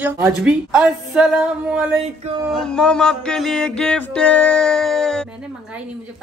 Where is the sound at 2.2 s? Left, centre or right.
Right.